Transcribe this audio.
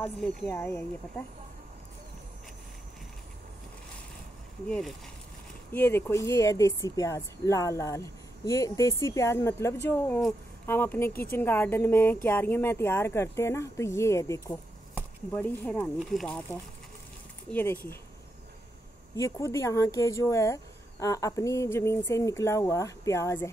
आज लेके आए हैं ये, पता है, ये देखो, ये देखो, ये है देसी प्याज, लाल लाल। ये देसी प्याज मतलब जो हम अपने किचन गार्डन में क्यारियों में तैयार करते हैं ना, तो ये है। देखो, बड़ी हैरानी की बात है। ये देखिए, ये खुद यहाँ के जो है अपनी ज़मीन से निकला हुआ प्याज है।